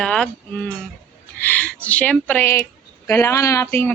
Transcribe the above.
So, syempre, kailangan na natin.